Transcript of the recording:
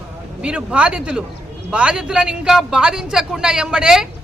మీరు బాధితులను ఇంకా బాధించకుండా ఎంబడే.